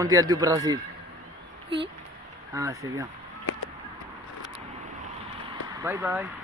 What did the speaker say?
Mondial du Brésil. Oui. Ah, c'est bien. Bye bye.